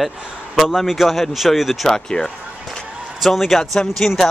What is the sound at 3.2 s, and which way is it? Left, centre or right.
Speech, centre.